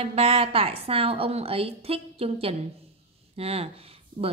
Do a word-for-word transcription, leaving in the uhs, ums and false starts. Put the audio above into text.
Ba, tại sao ông ấy thích chương trình? À, bởi.